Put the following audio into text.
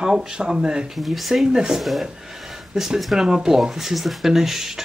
Pouch that I'm making. You've seen this bit. This bit's been on my blog. This is the finished.